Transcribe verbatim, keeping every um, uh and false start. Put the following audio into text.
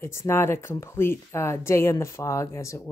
It's not a complete uh, day in the fog, as it were.